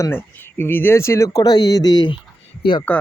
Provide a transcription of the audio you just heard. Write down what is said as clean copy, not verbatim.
ఈ విదేశీయులకు కూడా ఇది ఈ యొక్క.